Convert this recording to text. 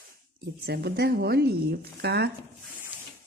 І це буде голівка.